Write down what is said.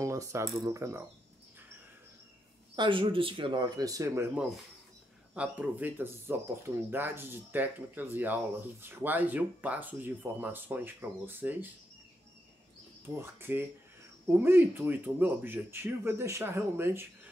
Lançado no canal. Ajude esse canal a crescer, meu irmão. Aproveite essas oportunidades de técnicas e aulas, as quais eu passo de informações para vocês, porque o meu intuito, o meu objetivo é deixar realmente